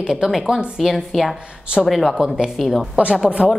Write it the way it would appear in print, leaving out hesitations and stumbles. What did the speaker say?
Que tome conciencia sobre lo acontecido. O sea, por favor,